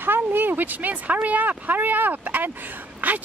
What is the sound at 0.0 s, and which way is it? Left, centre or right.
A woman's voice, right.